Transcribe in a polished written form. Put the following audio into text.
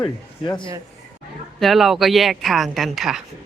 Yes. แล้วเราก็แยกทางกันค่ะ